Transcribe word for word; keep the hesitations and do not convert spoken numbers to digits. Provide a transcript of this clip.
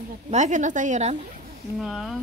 Va que no está llorando. No.